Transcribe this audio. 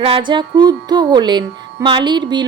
রাজা ক্রুদ্ধ হলেন। মালির।